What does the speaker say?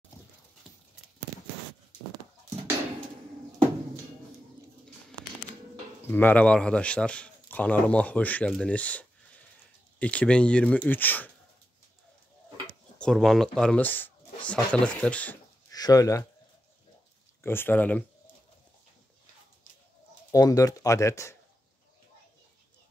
Merhaba arkadaşlar, kanalıma hoş geldiniz. 2023 kurbanlıklarımız satılıktır. Şöyle gösterelim. 14 adet.